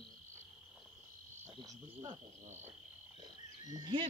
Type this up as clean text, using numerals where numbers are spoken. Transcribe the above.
هذاك جبل الطار.